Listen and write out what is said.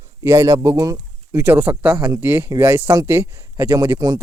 यायला बघून विचारू शकता आणि ते AI सांगते ह्याच्यामध्ये कोणतं.